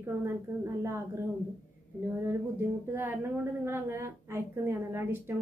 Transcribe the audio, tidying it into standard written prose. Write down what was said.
എനിക്ക് നല്ല ആഗ്രഹമുണ്ട്. പിന്നെ ഓരോരോ ബുദ്ധിമുട്ട് കാരണം കൊണ്ട് നിങ്ങളങ്ങനെ അയക്കുന്നതാണ്, അല്ലാണ്ട് ഇഷ്ടം.